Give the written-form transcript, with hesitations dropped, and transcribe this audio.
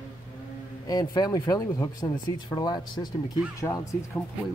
And family friendly with hooks in the seats for the latch system to keep child seats completely.